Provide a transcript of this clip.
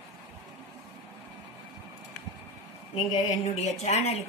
நீங்கள் என்னுடைய சேனலுக்கு.